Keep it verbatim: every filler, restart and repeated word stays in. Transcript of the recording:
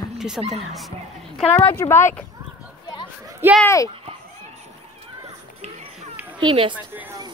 Do something else. Can I ride your bike? Yeah. Yay! He missed.